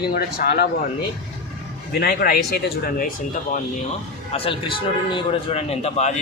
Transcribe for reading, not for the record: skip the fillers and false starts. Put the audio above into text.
కూడా చాలా బాగుంది. వినాయకుడు ఐస్ అయితే చూడండి గైస్ ఎంత బాగుంది. అసలు కృష్ణుడిని కూడా చూడండి ఎంత బాగా.